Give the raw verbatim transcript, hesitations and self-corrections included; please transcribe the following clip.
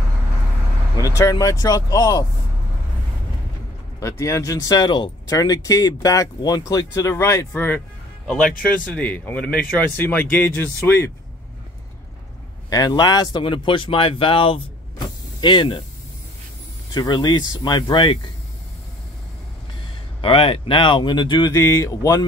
I'm gonna turn my truck off. Let the engine settle. Turn the key back one click to the right for electricity. I'm gonna make sure I see my gauges sweep. And last, I'm gonna push my valve in to release my brake. All right, now I'm gonna do the one